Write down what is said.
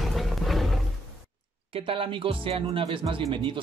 ¿Qué tal, amigos? Sean una vez más bienvenidos.